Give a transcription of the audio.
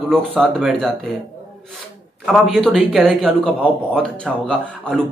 तो लोग शांत बैठ जाते हैं। अब हम ये तो नहीं कह रहे कि आलू का भाव बहुत अच्छा होगा, आलू।